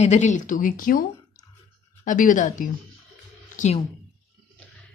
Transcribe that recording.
इधर ही लिख दूंगी। क्यों, अभी बताती हूँ क्यों।